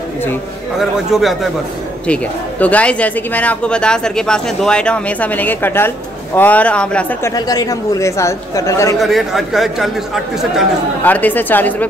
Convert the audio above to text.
जी। अगर जो भी आता है बस। ठीक है। तो गाइस जैसे कि मैंने आपको बताया सर के पास में दो आइटम हमेशा मिलेंगे, कटहल और आंवला। सर कटहल का रेट हम भूल गए साथ, कटहल का रेट आज का है 38 से 40 रुपये। 38 से 40 रुपये।